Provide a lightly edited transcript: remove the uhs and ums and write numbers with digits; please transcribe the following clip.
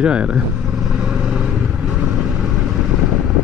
Já era.